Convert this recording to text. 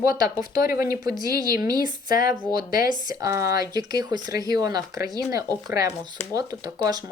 Субота, повторювані події місцево, десь в якихось регіонах країни окремо в суботу також.